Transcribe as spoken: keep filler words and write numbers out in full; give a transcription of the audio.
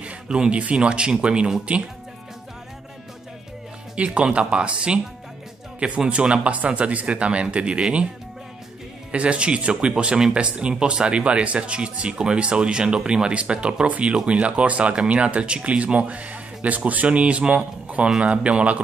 lunghi fino a cinque minuti. Il contapassi, che funziona abbastanza discretamente, direi. Esercizio, qui possiamo impostare i vari esercizi, come vi stavo dicendo prima, rispetto al profilo, quindi la corsa, la camminata, il ciclismo, l'escursionismo, con, abbiamo la